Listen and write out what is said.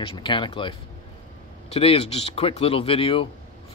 Mechanic Life. Today is just a quick little video.